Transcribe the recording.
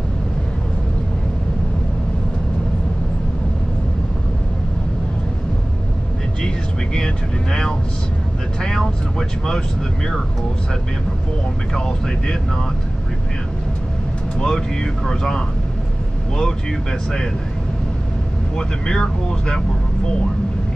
Then Jesus began to denounce the towns in which most of the miracles had been performed because they did not repent. Woe to you, Chorazin! Woe to you, Bethsaida! For the miracles that were performed